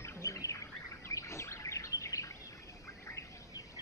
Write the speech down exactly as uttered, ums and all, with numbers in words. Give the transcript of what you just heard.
(no speech)